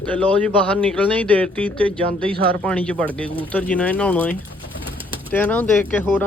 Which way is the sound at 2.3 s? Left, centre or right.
Centre.